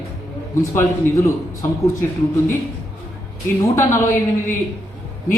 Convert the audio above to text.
మున్సిపాలిటీకి నిధులు సమకూర్చినట్లు ఉంటుంది. ఈ 148